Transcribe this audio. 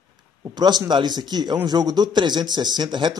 O próximo da lista aqui é um jogo do 360 retro.